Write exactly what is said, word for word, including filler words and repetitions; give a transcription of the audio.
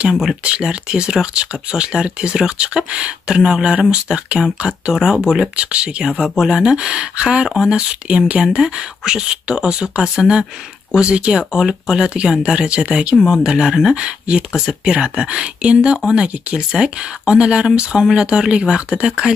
Bo'lib, tishlari tezroq chiqib, sochlari tezroq chiqib, tirnoqlari mustahkam, qattiqroq bo'lib chiqishiga va bolani har ona sut emganda o'sha sutni ozuqasini o'ziga olib qoladigan darajadagi moddalarni yetkazib beradi. Endi onaga kelsak, onalarimiz homiladorlik vaqtida.